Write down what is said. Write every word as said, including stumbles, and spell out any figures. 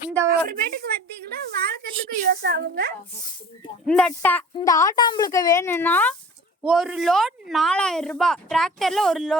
இந்த அப்புறமேட்டுக்கு வந்தீங்கன்னா வாழைக்கண்ணுக்கு யூஸ் ஆகுங்க. இந்த டா- இந்த ஆட்டாம்புழுக்க வேணும்னா ஒரு லோட் நாலாயிரம் ரூபாய். டிராக்டர்ல ஒரு லோட்.